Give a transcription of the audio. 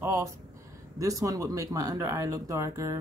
Off. This one would make my under eye look darker.